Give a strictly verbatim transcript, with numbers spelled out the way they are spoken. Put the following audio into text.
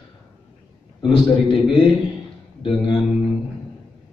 Lulus dari I T B dengan.